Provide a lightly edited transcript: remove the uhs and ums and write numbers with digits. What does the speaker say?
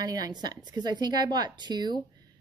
99 cents. Because I think I bought two.